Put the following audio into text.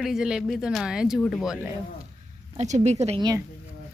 जलेबी तो ना है, झूठ बोल रहे हो। अच्छा बिक रही हैं।